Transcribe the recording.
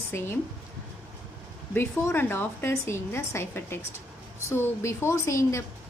Same before and after seeing the ciphertext. So before seeing the